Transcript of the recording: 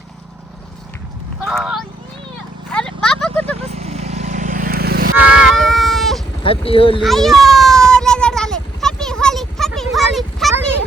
अरे बाबा कुठं बसते? Happy Holi. अयो, लय जड झाले. Happy Holi, happy Holi, happy.